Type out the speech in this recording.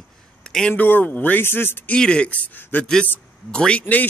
and or racist edicts that this great nation